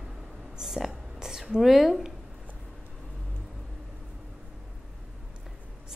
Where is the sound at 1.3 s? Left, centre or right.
Centre.